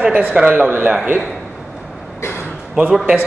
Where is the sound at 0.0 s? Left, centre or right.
Right.